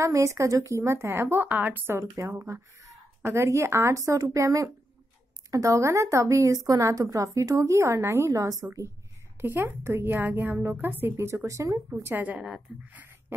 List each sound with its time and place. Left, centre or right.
0.0 s a woman's voice: right
1.5 s a woman's voice: right
2.0 s a woman's voice: right
9.4 s a woman's voice: right
11.1 s speech: right
12.2 s a woman's voice: right
12.7 s speech: centre